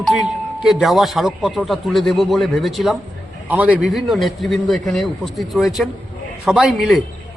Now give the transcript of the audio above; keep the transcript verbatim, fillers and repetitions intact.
মন্ত্রীকে দেওয়া স্মারকপত্রটা তুলে দেব বলে ভেবেছিলাম। আমাদের বিভিন্ন নেতৃবৃন্দ এখানে উপস্থিত রয়েছেন, সবাই মিলে।